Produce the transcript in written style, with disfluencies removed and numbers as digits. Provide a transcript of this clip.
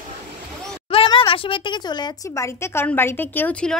এবার আমরা মাসির বাড়ি থেকে চলে যাচ্ছি বাড়িতে, কারণ বাড়িতে কেউ ছিল।